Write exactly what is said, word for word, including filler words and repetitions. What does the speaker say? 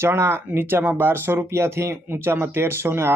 ચણા નીચામાં બારસો રૂપિયાથી ઊંચામાં તેરસો ને.